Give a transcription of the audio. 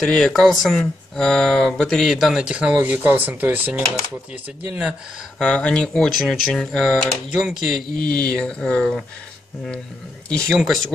Батарея Carlson, батареи данной технологии Carlson, то есть они у нас вот есть отдельно, они очень-очень емкие, и их емкость.